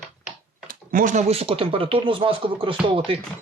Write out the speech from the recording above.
Можна високотемпературну змазку використовувати.